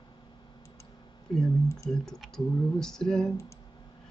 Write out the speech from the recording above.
Пряменько это тоже выстряем.